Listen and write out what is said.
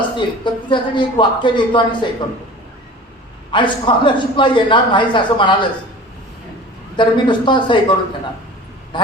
असतील तर तुझ्यासाठी एक वाक्य लिहितो आणि सही करतो, आणि स्कॉलरशिपला येणार नाहीस असं म्हणालस तर मी नुसता सही करून देणार.